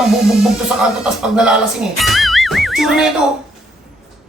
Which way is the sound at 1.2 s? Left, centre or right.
Centre.